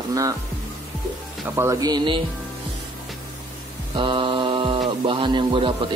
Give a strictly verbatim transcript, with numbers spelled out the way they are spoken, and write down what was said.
Karena apalagi ini eh, bahan yang gue dapat.